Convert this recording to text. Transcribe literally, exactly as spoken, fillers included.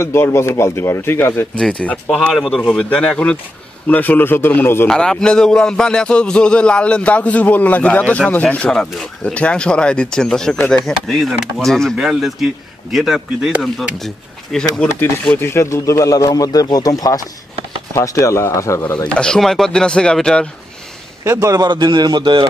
দশ বছর পালতে পারবে, ঠিক আছে। জি জি। আর পাহাড়ের মতন হবে দেন এখন মনে হয় ষোলো সতেরো মন ওজন। আর আপনি যে উড়ান পান এত জোরে জোরে লাড়লেন তাও কিছু বললো না, কিন্তু এত শান্ত ঠ্যাং সরা দেও, ঠ্যাং সরাই দিচ্ছেন দর্শকরা দেখেন। দেখেছেন উলানের ব্যালেন্স কি, গেট আপ কি দেখছেন তো। এসব গরু তিরিশ পঁয়ত্রিশটা দুধ দেবে আল্লাহর রহমতে প্রথম ফার্স্ট ফার্স্টে আল্লাহ আশা করা যায়। আর সময় কতদিন আছে গাভিটার? এ দশ বারো দিনের মধ্যে।